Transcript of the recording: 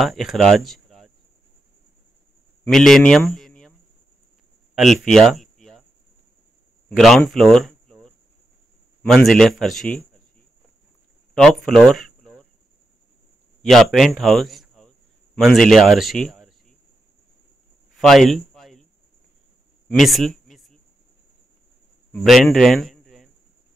इखराज, millennium, Alfiya, ground floor, मंजिल फ़र्शी, top floor या paint house, मंजिल अर्शी, फाइल, मिसल, ब्रेन ड्रेन।